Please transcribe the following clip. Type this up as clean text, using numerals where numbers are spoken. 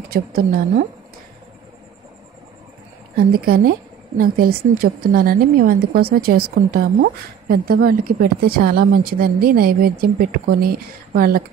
చెప్తున్నాను. అందుకనే నాకు తెలిసింది చెప్తున్నానండి. మేము అందుకోసమే చేసుకుంటాము. పెద్దవాళ్ళకి పెడితే చాలా మంచిదండి. నైవేద్యం పెట్టుకొని వాళ్ళకి.